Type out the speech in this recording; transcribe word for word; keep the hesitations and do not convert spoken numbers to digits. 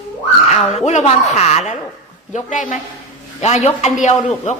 ไม่เอานะอุ้ยระวังขานะลูก ยกได้ไหม อ่ะยกอันเดียวลูกยก